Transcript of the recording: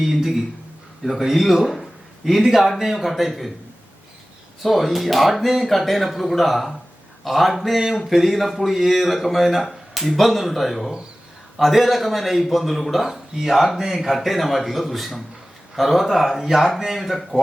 ఈ ఇంటికి ఇది ఒక ఇల్లు, ఈ ఇంటికి ఆగ్నేయం కట్ అయిపోయింది. సో ఈ ఆగ్నేయం కట్ అయినప్పుడు కూడా ఆగ్నేయం పెరిగినప్పుడు ఏ రకమైన ఇబ్బందులు ఉంటాయో అదే రకమైన ఇబ్బందులు కూడా ఈ ఆగ్నేయం కట్టైన వాటిలో చూసినాం. తర్వాత ఈ ఆగ్నేయం ఇట్లా.